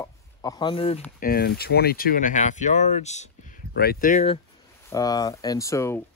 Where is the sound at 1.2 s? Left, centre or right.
Left.